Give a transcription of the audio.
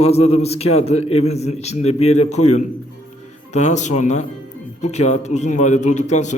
Hazırladığımız kağıdı evinizin içinde bir yere koyun. Daha sonra bu kağıt uzun vade durduktan sonra